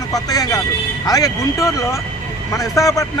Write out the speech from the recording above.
కొత్తగా కాదు. అలాగే గుంటూరులో మన విశాఖపట్నం.